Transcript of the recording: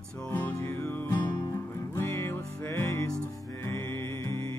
Told you when we were face to face.